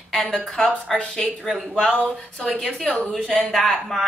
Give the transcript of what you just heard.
And the cups are shaped really well, so it gives the illusion that my